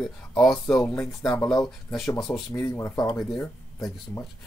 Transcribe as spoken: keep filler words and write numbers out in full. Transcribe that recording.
Also, links down below. Can I show my social media? You wanna follow me there? Thank you so much.